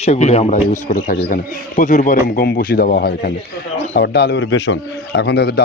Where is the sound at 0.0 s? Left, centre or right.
Left.